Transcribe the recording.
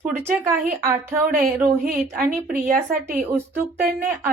पुढचे काही आठवडे रोहित आणि प्रियासाठी उत्सुकतेने.